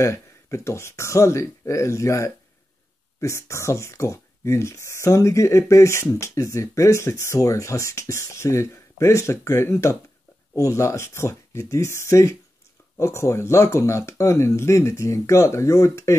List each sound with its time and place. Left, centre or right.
0.0 s speech: left